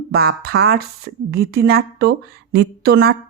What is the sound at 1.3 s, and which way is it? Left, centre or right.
Speech, right.